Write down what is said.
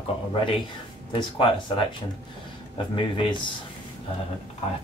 Got already. There's quite a selection of movies. I